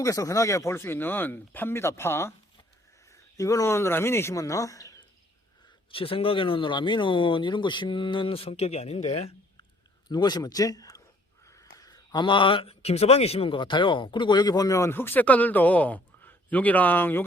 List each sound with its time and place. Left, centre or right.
0.0 s speech: centre